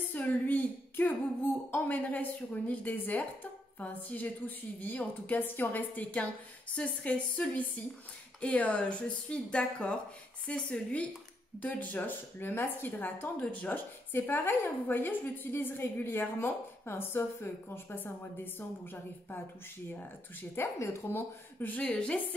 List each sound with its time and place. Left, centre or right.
0.1 s a woman's voice: left
20.5 s speech: left
21.1 s a woman's voice: left
21.7 s speech: left